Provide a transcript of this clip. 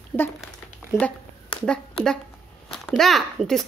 దా దా దా దా దా తీసుకో.